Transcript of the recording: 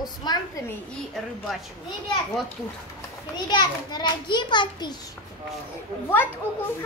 С мантами и рыбачил. Ребята, вот тут. Ребята, дорогие подписчики, вот угол.